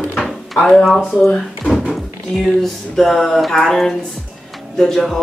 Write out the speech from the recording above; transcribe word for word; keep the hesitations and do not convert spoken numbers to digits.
I also use the patterns, the Jehovah.